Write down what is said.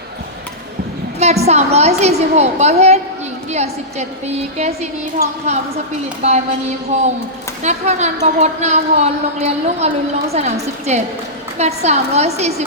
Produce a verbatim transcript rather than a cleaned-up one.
แมตช์สามร้อยสี่สิบหก ประเภทหญิงเดี่ยว สิบเจ็ด ปี เกษินีทองคำ สปิริตบายมณีพงศ์ณัฐนันท์ประพจนาพร โรงเรียนรุ่งอรุณลงสนาม สิบเจ็ด แมตช์สามร้อยสี่สิบ